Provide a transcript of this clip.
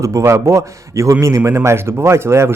Добиваю Бо, його міни мене майже добивають, але я